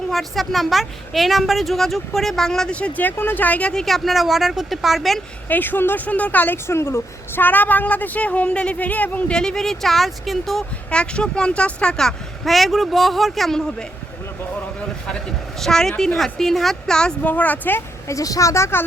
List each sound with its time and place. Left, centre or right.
0.1 s a woman's voice: centre
2.7 s speech: left
3.0 s speech: left
3.8 s a woman's voice: centre
5.5 s speech: left
6.1 s speech: left
6.7 s a woman's voice: left
7.4 s speech: left
9.3 s a woman's voice: centre
10.9 s speech: left
12.5 s a woman's voice: centre
17.2 s speech: left
18.1 s speech: left